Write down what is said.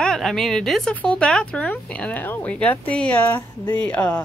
I mean, it is a full bathroom, you know. We got the